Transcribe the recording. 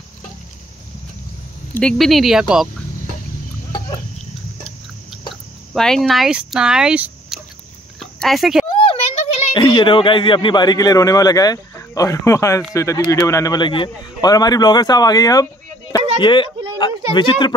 दिख भी नहीं रही है Kock. Very nice nice. ऐसे खेल। मैंने तो खेला ही नहीं। ये देखो गाइस, ये अपनी बारी के लिए रोने में लगा है और वहाँ श्वेता दी वीडियो बनाने में लगी है और हमारी ब्लॉगर साहब आ गई हैं अब। ये विचित्र।